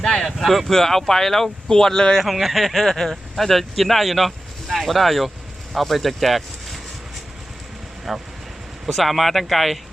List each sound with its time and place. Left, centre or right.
0.0 s a sound: centre
0.3 s speech: centre
2.1 s speech: centre
8.1 s speech: centre